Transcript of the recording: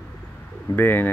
Bene.